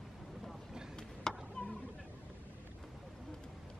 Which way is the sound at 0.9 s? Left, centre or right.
Centre.